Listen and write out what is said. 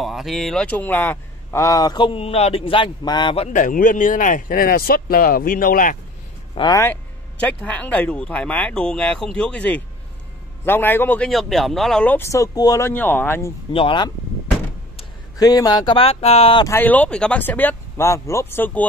Thì nói chung là không định danh mà vẫn để nguyên như thế này, cho nên là xuất là ở Vin Âu Lạc. Đấy, check hãng đầy đủ thoải mái, đồ nghề không thiếu cái gì. Dòng này có một cái nhược điểm đó là lốp sơ cua nó nhỏ nhỏ lắm. Khi mà các bác thay lốp thì các bác sẽ biết. Vâng, lốp sơ cua.